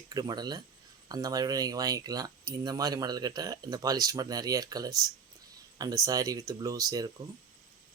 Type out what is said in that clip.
Checked மாடலில் அந்த மாதிரி கூட நீங்கள் வாங்கிக்கலாம். இந்த மாதிரி மாடல் கேட்டால் இந்த பாலிஸ்டர் மாடல் நிறைய colours and saree with blouse இருக்கும்.